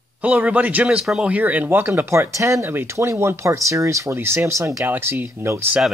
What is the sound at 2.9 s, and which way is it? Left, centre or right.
Speech, right.